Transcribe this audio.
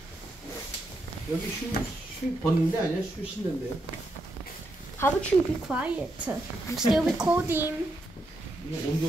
여기 shoe 벗는 데 아니야? Shoe 신는 데요? How about you be quiet? I'm still recording. 이거 온도.